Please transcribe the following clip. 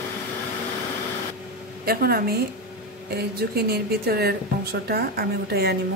এখন আমি এই জুকিনির ভিতরের অংশটা আমি উঠাইয়া নিব।